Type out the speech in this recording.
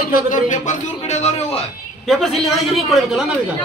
Papers ಇವ್ರ ಕಡೆ ಅದಾವ್ರಿ ಅವ. ಪೇಪರ್ಸ್ ಇಲ್ಲಿ ಇವ್ರಿಗೆ ಕೊಡ್ಬೇಕಲ್ಲ ನಾವೀಗ.